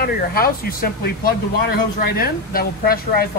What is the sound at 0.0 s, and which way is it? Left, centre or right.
Speech, left.